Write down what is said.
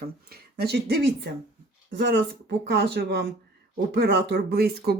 Значить, дивіться, зараз покажу вам оператор близько.